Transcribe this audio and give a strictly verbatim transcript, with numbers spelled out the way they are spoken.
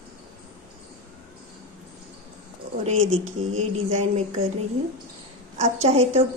और ये देखिए ये डिज़ाइन मैं कर रही हूँ। आप चाहे तो।